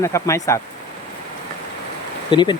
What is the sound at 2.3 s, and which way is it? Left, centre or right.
Speech, centre.